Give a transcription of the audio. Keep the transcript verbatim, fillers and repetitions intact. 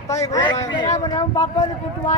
बनाऊं बाबा ने कुटवा।